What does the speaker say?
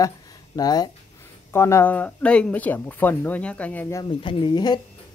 Đấy. Còn đây mới chỉ là một phần thôi nhé các anh em nhé, mình thanh lý hết.